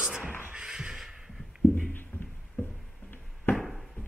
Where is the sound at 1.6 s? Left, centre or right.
Left.